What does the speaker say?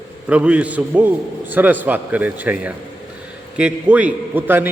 પ્રભુ ઈસુ બહુ સરસ વાત કરે છે અહીંયા કે કોઈ પોતાની.